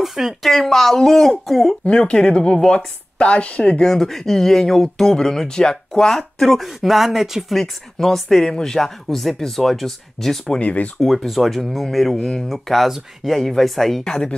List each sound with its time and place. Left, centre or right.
0.0 s speech: centre
0.5 s speech: centre
1.9 s speech: left
3.8 s speech: centre
7.5 s speech: centre
10.6 s speech: left
11.0 s speech: centre
12.2 s speech: centre
12.4 s speech: centre
14.0 s speech: left